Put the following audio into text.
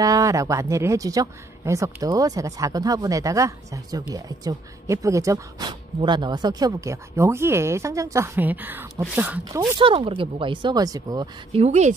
라고 안내를 해주죠. 녀석도 제가 작은 화분에다가 자, 저기 좀 예쁘게 좀 몰아 넣어서 키워볼게요. 여기에 상장점에 어떤 똥처럼 그렇게 뭐가 있어가지고 요게.